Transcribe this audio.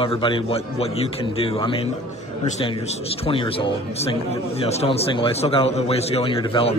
Everybody what you can do. I mean, I understand you're just 20 years old, still in single A, still got a ways to go in your development.